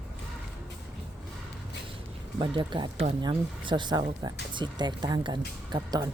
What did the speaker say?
บรรยากาศตอนยามเช้าๆ ก็สิแตกต่างกันกับตอน